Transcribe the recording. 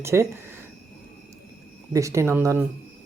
দৃষ্টিনন্দন।